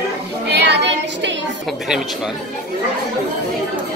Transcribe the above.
Hadi enişteyiz. Benim hiç var.